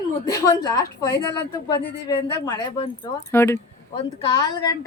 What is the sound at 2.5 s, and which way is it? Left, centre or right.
Speech, centre.